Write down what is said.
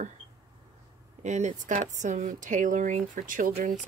And it's got some tailoring for children's